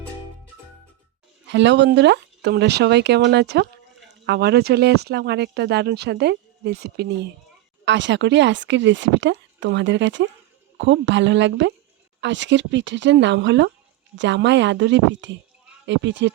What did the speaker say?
Hello বন্ধুরা, তোমরা সবাই কেমন আছো? আবারও চলে আসলাম আরেকটা দারুণ স্বাদের রেসিপি নিয়ে। আশা করি আজকের রেসিপিটা তোমাদের কাছে খুব ভালো লাগবে। আজকের পিঠেটার নাম হলো জামাই আদুরি পিঠে। এই পিঠে।